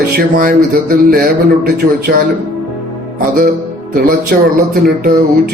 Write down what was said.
വശ്യമായ വിധത്തിൽ ലേബൽ ഒട്ടിച്ചു വെച്ചാലും അത് തിളച്ച വെള്ളത്തിലിട്ട് ഊറ്റി.